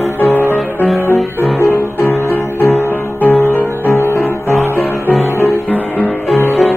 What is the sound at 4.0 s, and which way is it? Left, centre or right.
Music, left.